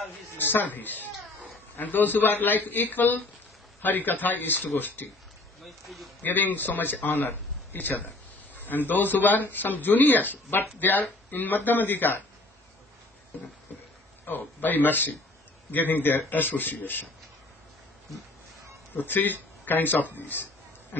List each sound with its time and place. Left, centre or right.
0.4 s speech: left
5.6 s speech: centre
6.2 s speech: left
14.2 s speech: left
18.9 s speech: left